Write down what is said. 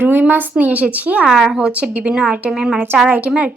রুই মাছ নিয়ে এসেছি, আর হচ্ছে বিভিন্ন আইটেমের মানে 4 আইটেমের।